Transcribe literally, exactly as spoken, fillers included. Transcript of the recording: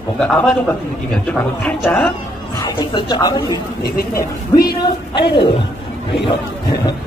뭔가 아마존 같은 느낌이었죠. 방금 살짝, 살짝 있었죠. 아마존 이렇게 대색이네요. 위로, 아래로. 위로.